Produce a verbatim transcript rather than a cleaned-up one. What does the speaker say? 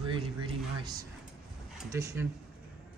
Really, really nice condition.